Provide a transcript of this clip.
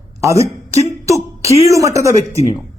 ಅದಕ್ಕಿಂತ ಕೀಳು ಮಟ್ಟದ ವ್ಯಕ್ತಿ ನೀನು.